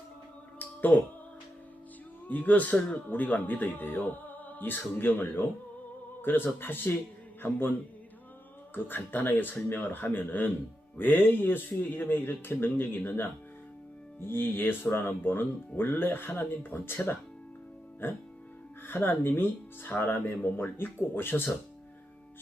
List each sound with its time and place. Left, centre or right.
0.6 s a sound: left
2.2 s speech: left
8.7 s speech: left
18.9 s speech: left